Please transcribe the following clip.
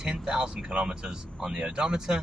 10,000 kilometers on the odometer.